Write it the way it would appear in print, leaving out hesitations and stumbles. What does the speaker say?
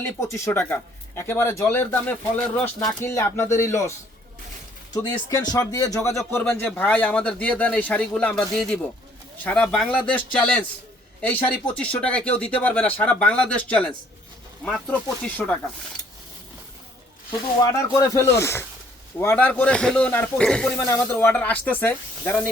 2500 টাকা। একেবারে জলের দামে ফলের রস, না কিনলে আপনাদেরই লস। শুধু স্ক্রিনশট দিয়ে যোগাযোগ করবেন যে ভাই আমাদের দিয়ে দেন এই শাড়িগুলো, আমরা দিয়ে দিব। সারা বাংলাদেশ চ্যালেঞ্জ, এই শাড়ি 2500 টাকা কেউ দিতে পারবে না, সারা বাংলাদেশ চ্যালেঞ্জ, মাত্র 2500 টাকা। শুধু অর্ডার করে ফেলুন, অর্ডার করে ফেলুন। আর প্রচুর পরিমাণে আমাদের অর্ডার আসতেছে, যারা।